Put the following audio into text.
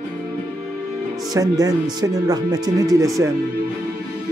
Senden senin rahmetini dilesem.